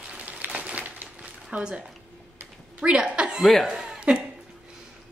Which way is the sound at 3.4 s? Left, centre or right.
Centre.